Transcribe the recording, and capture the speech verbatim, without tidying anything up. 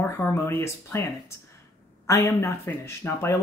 Harmonious planet. I am not finished, not by a